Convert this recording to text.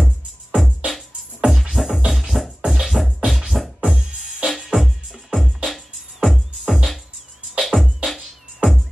(no speech)